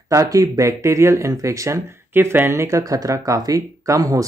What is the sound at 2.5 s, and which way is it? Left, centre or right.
Speech, right.